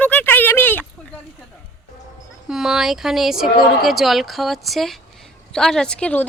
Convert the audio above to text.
মা এখানে এসে গরুকে জল খাওয়াচ্ছে। আর আজকে রোদ।